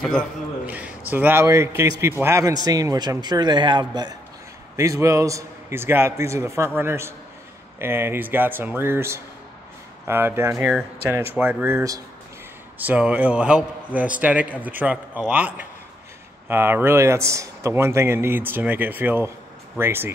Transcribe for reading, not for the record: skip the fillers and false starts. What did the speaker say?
So that way, in case people haven't seen, which I'm sure they have, but these wheels he's got, these are the Frontrunners, and he's got some rears down here, 10-inch wide rears. So it'll help the aesthetic of the truck a lot. Really, that's the one thing it needs to make it feel racy.